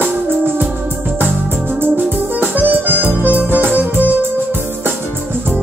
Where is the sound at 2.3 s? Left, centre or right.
Right.